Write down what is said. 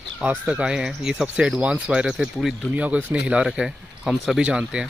आज तक आए हैं। ये सबसे एडवांस वायरस है, पूरी दुनिया को इसने हिला रखा है, हम सभी जानते हैं।